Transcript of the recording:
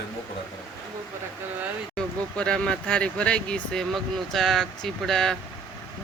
બપોરા કરવા આવી. જો બપોરામાં થાળી ભરાઈ ગઈ છે, મગનું શાક, ચીપડા.